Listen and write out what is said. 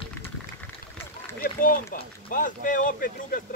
Nije bomba. Vas dve opet druga strana.